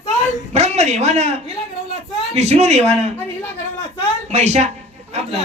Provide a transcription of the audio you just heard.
चल. ब्रह्मदेवानं. हिला घडवला चल. विष्णू देवानं. आणि हिला घडवला चल. महिषा आपला.